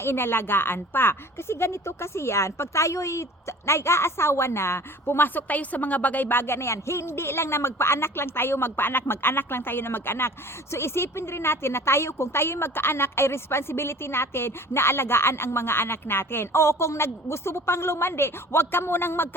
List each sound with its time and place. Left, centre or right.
0.0 s speech: left